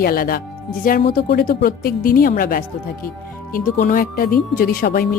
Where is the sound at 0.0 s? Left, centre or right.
Left.